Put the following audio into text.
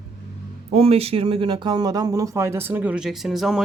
15-20 güne kalmadan bunun faydasını göreceksiniz ama.